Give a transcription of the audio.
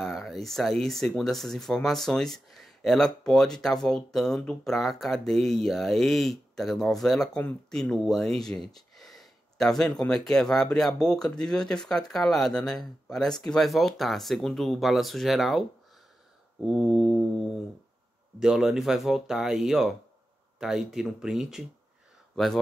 Isso aí, segundo essas informações, ela pode estar voltando pra cadeia. Eita, a novela continua, hein, gente? Tá vendo como é que é? Vai abrir a boca, devia ter ficado calada, né? Parece que vai voltar. Segundo o Balanço Geral, o Deolane vai voltar aí, ó. Tá aí, tira um print. Vai voltar.